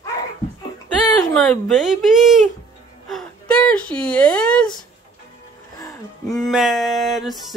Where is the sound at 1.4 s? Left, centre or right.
Centre.